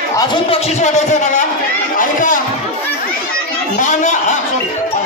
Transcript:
अजून बक्षीस वाटायचंय मला, ऐका. माना, हा सॉरी.